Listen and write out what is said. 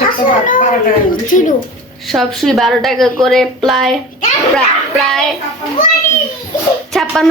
সব সুই 12 টাকা করে, প্রায় 56।